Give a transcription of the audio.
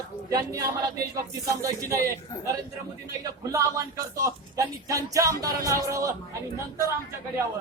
त्यांनी आम्हाला देशभक्ती समजायची नाही. नरेंद्र मोदींना इथं खुलं आव्हान करतो, त्यांनी त्यांच्या आमदाराला आवरावं आणि नंतर आमच्याकडे यावं.